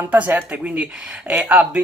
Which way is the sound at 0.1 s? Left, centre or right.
Right.